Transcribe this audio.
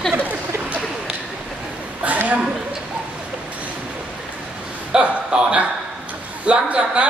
แฮม ต่อนะ หลังจากนั้น